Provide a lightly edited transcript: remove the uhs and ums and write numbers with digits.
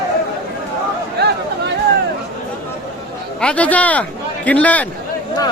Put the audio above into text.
আচ্ছা, আচ্ছা, কিনলেন?